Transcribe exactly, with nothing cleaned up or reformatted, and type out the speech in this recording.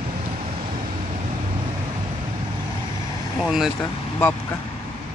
Вон эта бабка.